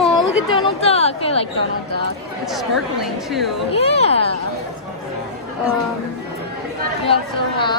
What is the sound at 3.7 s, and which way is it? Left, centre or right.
Speech, centre.